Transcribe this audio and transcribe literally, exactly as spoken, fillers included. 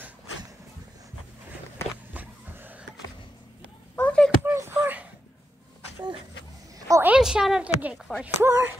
Oh, Jake forty-four. Oh, and shout out to Jake forty-four.